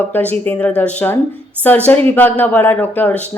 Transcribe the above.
Doctor Jitendra દર્શન, surgery વિભાગના વડા ડોક્ટર અર્ચના.